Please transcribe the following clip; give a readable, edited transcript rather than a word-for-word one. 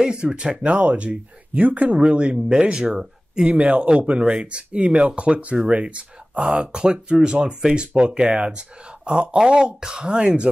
Through technology, you can really measure email open rates, email click-through rates, click-throughs on Facebook ads, all kinds of